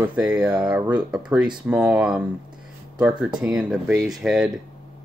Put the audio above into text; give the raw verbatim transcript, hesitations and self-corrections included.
With a, uh, a pretty small um, darker tan to beige head.